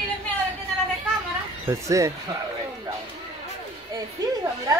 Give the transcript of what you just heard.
Pues sí. Sí, dijo, mira.